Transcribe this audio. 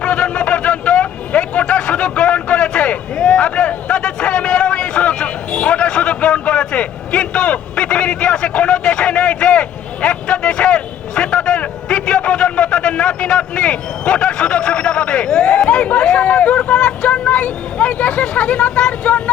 প্রজন্ম পর্যন্ত এই কোটার সুযোগ গ্রহণ করেছে। আপনার তাদের ছেলে মেয়েরাও এই কোটার সুযোগ গ্রহণ করেছে। কিন্তু পৃথিবীর ইতিহাসে কোনো দেশে নেই যে একটা দেশের সে তাদের তৃতীয় প্রজন্ম, তাদের নাতি নাতনি কোটার সুযোগ সুবিধা পাবে। এই বৈষম্য দূর করার জন্যই, এই দেশের স্বাধীনতার জন্য।